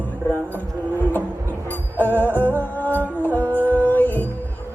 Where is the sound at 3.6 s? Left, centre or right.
Left.